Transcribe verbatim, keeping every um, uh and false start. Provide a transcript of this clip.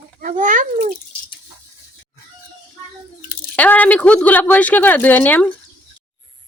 এবার আমি খুদগুলো পরিষ্কার করে ধুয়ে নিলাম।